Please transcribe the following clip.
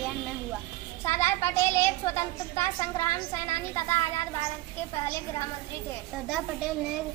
में हुआ। सरदार पटेल एक स्वतंत्रता संग्राम सेनानी तथा आजाद भारत के पहले गृह मंत्री थे। सरदार पटेल ने।